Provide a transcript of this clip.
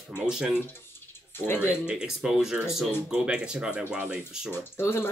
Promotion or exposure. So go back and check out that Wale for sure. Those are my